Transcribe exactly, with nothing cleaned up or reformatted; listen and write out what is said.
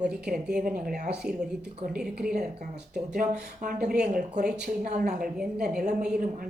ஆசீர்வதிக்கிற தேவன் எங்களை ஆசீர்வதித்துக் கொண்டிருக்கிறீர். அதற்காக ஸ்தோத்திரம். ஆண்டவரே, எங்கள் குறைச்சலினால் நாங்கள் எந்த நிலைமையிலும்.